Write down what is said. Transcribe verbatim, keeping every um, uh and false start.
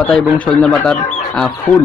পাতা এবং সজনে পাতার ফুল।